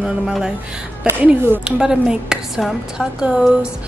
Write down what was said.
On in my life. But anywho, I'm about to make some tacos.